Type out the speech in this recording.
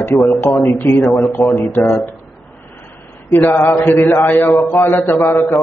والقانتين والقانتات إلى آخر الآية. وقال تبارك.